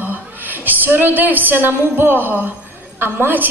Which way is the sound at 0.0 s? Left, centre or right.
Right.